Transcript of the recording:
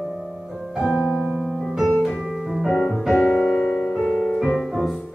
(no speech)